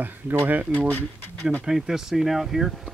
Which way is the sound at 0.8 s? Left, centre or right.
Left.